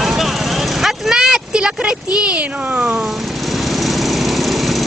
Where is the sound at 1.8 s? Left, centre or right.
Right.